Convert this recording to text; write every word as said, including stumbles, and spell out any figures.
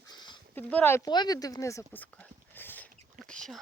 Підбирай повіди, вниз опускай. Так що.